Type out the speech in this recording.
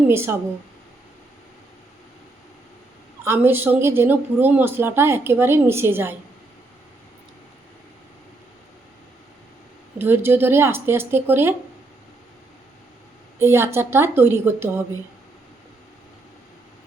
মেশাবো। আমের সঙ্গে যেন পুরো মশলাটা একেবারে মিশে যায়। ধৈর্য ধরে আস্তে আস্তে করে এই আচারটা তৈরি করতে হবে।